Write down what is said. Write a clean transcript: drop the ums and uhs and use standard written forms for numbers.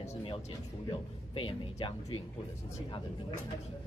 是没有检出有肺炎霉浆菌或者是其他的病原体。